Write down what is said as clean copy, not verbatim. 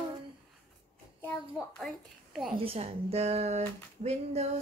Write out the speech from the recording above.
This one, the window.